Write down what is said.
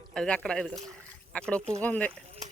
అది అక్కడ, ఇదిగో అక్కడ ఒక పువ్వు ఉంది.